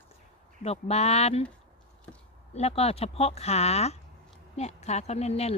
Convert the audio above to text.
ดอกบาน แล้วก็เฉพาะขา เนี่ยขาเขาแน่นๆ